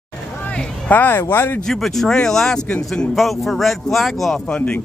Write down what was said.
Hi, why did you betray Alaskans and vote for red flag law funding?